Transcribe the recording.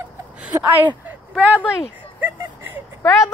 Bradley! Bradley!